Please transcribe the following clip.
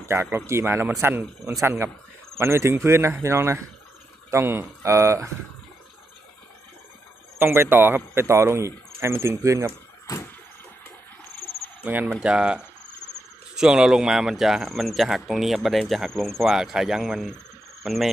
จากล็อกกี้มาแล้วมันสั้นมันสั้นครับ มันไม่ถึงพื้นนะพี่น้องนะ ต้องไปต่อครับไปต่อลงอีกให้มันถึงพื้นครับ ไม่งั้นมันจะ ช่วงเราลงมามันจะหักตรงนี้ครับบันไดมันจะหักลงเพราะว่าขายั้งมันไม่